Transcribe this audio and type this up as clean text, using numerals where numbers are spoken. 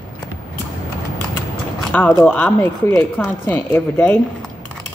Although I may create content every day.